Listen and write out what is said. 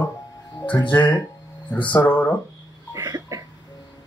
Tujye Rusororo.